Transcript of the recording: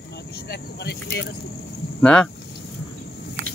Na?